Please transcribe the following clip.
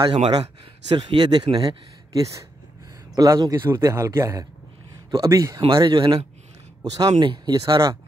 आज हमारा सिर्फ ये देखना है कि इस प्लाज़ों की सूरत हाल क्या है। तो अभी हमारे जो है ना वो सामने ये सारा।